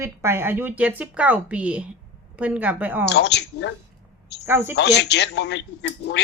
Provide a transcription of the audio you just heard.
วิตไปอายุ 79 ปี เพิ่นก็ไปออก 97 97 97 บ่แม่น 79